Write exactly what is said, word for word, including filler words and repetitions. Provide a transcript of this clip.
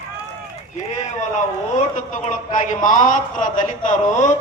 ಕೇವಲ ಓಟು ತಗೊಳಕ್ಕಾಗಿ ಮಾತ್ರ ದಲಿತರು.